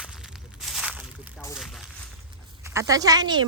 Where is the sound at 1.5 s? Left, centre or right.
Centre.